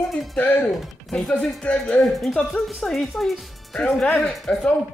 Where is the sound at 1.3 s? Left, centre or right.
Centre.